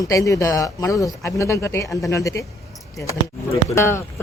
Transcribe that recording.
त्यांनी म्हणून अभिनंदन करते आणि धन्यवाद देते.